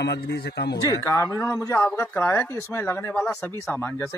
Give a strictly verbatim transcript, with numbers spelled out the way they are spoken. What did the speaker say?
सामग्री से काम हो रहा है। जी, ग्रामीणों ने मुझे अवगत कराया कि इसमें लगने वाला सभी सामान जैसे।